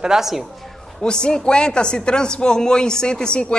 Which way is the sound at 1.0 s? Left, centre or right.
Centre.